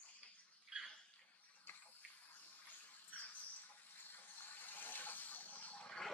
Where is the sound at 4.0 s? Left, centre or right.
Left.